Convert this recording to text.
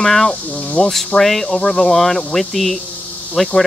Out, we'll spray over the lawn with the liquid